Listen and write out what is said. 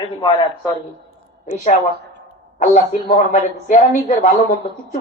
ওয়া আলা আবসারিহিম গিশাওয়া। আল্লাহ সিলমোহর মেরে দিছে, এরা নিজের ভালো মন্দ কিচ্ছু।